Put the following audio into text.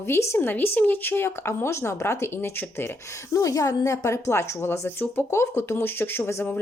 8 на 8 ячейок, а можна обрати і на 4. Ну, я не переплачувала за цю упаковку, тому що якщо ви замовляєте